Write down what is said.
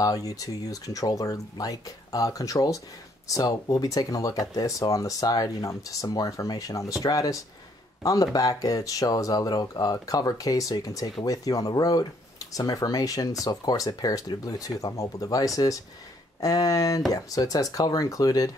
Allow you to use controller-like controls. So we'll be taking a look at this. So on the side, you know, just some more information on the Stratus. On the back, it shows a little cover case so you can take it with you on the road. Some information. So of course it pairs through Bluetooth on mobile devices. And yeah, so it says cover included.